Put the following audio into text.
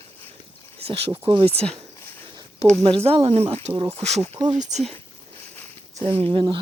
Вся шовковиця пообмерзала, нема того року шовковиці. Це мій виноград.